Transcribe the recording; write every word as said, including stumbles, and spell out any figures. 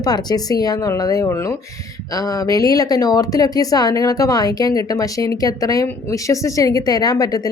Purchase ചെയ്യുക എന്നുള്ളതേ ഉള്ളൂ. വെളിയിലൊക്കെ നോർത്തിലൊക്കെ ഈ സാധനങ്ങളൊക്കെ വാങ്ങിക്കാൻ കിട്ടും. പക്ഷേ എനിക്ക് അത്രയും വിശ്വസിച്ച് എനിക്ക് തരാൻ പറ്റത്തില്ല.